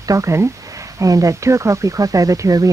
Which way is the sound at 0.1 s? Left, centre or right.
Right.